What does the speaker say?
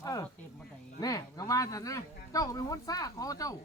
เต็มบันได แน่ ก็ว่าซั่นนะ เจ้าก็เป็นคนซ่าขอเจ้า